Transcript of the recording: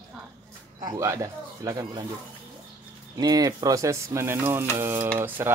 Bu Ada, silakan Bu lanjut. Ini proses menenun.